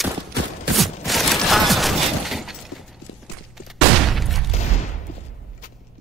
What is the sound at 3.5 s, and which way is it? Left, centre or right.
Fusillade, centre.